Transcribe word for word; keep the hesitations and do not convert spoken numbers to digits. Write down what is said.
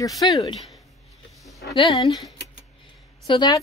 Your food. Then, so that's